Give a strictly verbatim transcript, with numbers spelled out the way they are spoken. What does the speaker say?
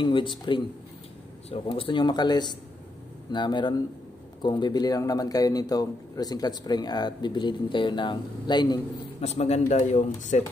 With spring. So kung gusto niyo makalis na meron, kung bibili lang naman kayo nito racing clutch spring at bibili din kayo ng lining, mas maganda yung set.